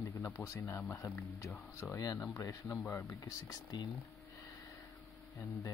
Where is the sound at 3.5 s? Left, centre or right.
Left.